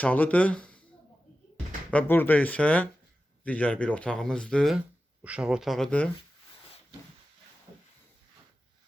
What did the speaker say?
Şalıdır. Və burada isə digər bir otağımızdır. Uşaq otağıdır.